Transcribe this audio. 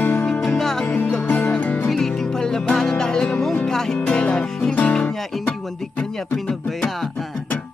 Ito na ang iyong labanan, pilitin palabanan dahil alam mong kahit kailan hindi ka niya iniwan, di ka niya pinabayaan.